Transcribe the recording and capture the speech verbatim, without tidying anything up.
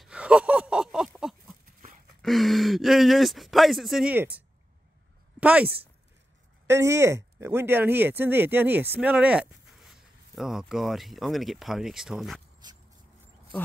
Yeah, yes. Pace, it's in here. Pace! In here. It went down in here. It's in there, down here. Smell it out. Oh, God. I'm going to get Poe next time.